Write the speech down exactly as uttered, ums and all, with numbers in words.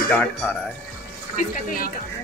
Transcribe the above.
डांट खा रहा है। इसका तो यही काम है।